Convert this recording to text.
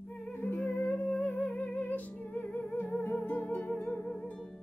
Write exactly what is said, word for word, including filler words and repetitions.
When it is new.